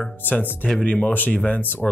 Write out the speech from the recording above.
Sensitivity emotional events or